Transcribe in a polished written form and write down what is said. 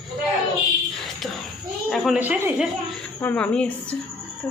তো এখন এসে এই যে আমার মামি এসছে। তো।